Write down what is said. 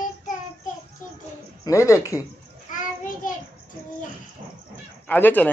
नहीं देखी। आ जाओ चलें।